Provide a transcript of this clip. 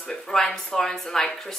With rhinestones and like